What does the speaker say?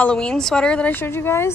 Halloween sweater that I showed you guys.